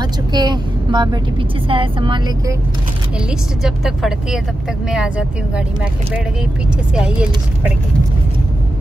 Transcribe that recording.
आ चुके हैं बाप बेटी, पीछे से आया सामान लेके। ये लिस्ट जब तक फटती है तब तक मैं आ जाती हूँ गाड़ी में आके बैठ गई, पीछे से आई है लिस्ट पड़ गई।